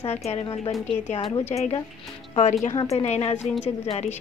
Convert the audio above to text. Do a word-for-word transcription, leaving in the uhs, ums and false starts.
सा कैरमल बन के तैयार हो जाएगा। और यहाँ पे नए नाज़रीन से गुजारिश।